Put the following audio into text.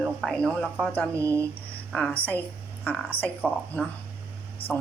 ลงไปเนาะแล้วก็จะมี ไส้กรอกเนาะ สอง